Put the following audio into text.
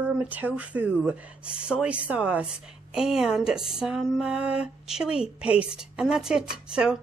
Tofu, soy sauce, and some chili paste, and that's it. So